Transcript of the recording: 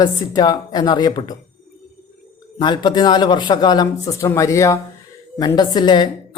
സിറ്റ എന്നറിയപ്പെട്ടു. 44 വർഷക്കാലം sister Maria മെൻഡസിലെ